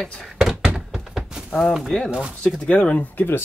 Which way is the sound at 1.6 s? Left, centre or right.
Centre.